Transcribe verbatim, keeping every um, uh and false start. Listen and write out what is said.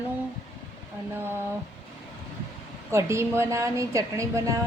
અને કઢી બનાવવાની, ચટણી બનાવવાની.